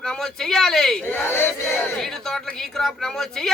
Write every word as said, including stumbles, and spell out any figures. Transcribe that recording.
నమోదు చేయాలి. జీడి తోటలకు ఈ క్రాప్ నమోదు చేయాలి.